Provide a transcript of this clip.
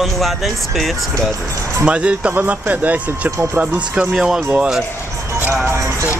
Lá da Space, brother. Mas ele tava na FedEx, ele tinha comprado uns caminhão agora. Ah, então.